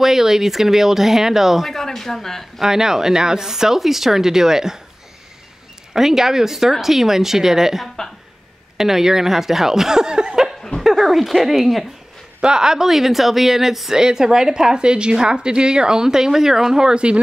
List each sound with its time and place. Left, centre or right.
0.0 s speech: centre
1.7 s speech: centre
2.6 s speech: centre
5.9 s speech: centre
12.4 s speech: centre